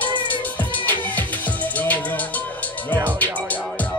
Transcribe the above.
Yo, yo, yo, yo, yo, yo.